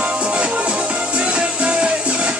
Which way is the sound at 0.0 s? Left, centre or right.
Right.